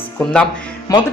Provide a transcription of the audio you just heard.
తెలుసుకుందాం. మొదటి